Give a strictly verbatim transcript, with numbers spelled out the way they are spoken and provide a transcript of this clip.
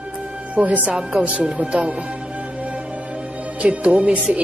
वो हिसाब का उसूल होता होगा कि दो में से।